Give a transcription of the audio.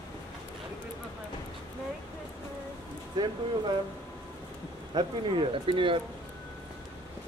Merry Christmas. Same to you, ma'am. Happy New Year. Happy New Year.